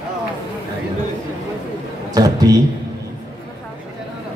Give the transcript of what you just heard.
Japi.